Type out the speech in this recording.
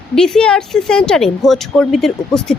DCRC সেন্টারে vote কর্মীদের উপস্থিতি।